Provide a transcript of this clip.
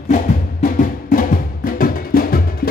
(no speech)